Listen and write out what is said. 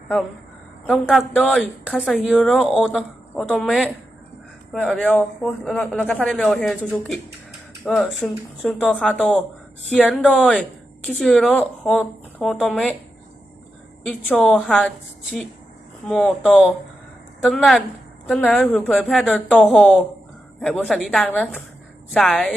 กำกับโดยคาซาฮิโร่โอโตเมะ ไม่เอาเดียวแล้วก็ท่านเร็วเฮซูซูกิ ก็ชุนโตคาโต เขียนโดยคิชิโร่โฮโตเมะ อิโชฮาชิ โมโต จำหน่ายเผยแพร่โดยโตโฮ บริษัทนี้ดังนะ สาย